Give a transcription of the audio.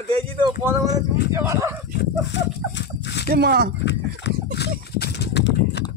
দেখি তো পদে পদে ছুটছে। এ মা।